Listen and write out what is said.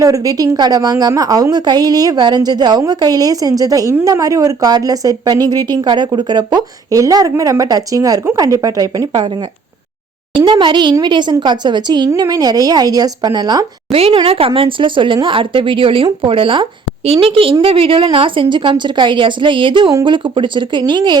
ஒரு க்ரீட்டிங் கார்டை வாங்காமல் அவங்க கையிலேயே வரைஞ்சது, அவங்க கையிலேயே செஞ்சதை இந்த மாதிரி ஒரு கார்டில் செட் பண்ணி க்ரீட்டிங் கார்டை கொடுக்குறப்போ எல்லாருக்குமே ரொம்ப டச்சிங்காக இருக்கும். கண்டிப்பாக ட்ரை பண்ணி பாருங்கள். இந்த மாதிரி இன்விடேஷன் கார்ட்ஸை வச்சு இன்னுமே நிறைய ஐடியாஸ் பண்ணலாம். வேணும்னா கமெண்ட்ஸில் சொல்லுங்கள், அடுத்த வீடியோலையும் போடலாம். இன்றைக்கி இந்த வீடியோவில் நான் செஞ்சு காமிச்சிருக்க ஐடியாஸில் எது உங்களுக்கு பிடிச்சிருக்கு, நீங்கள்